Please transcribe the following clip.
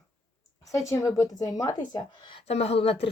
Все, чим ви будете займатися, саме головне.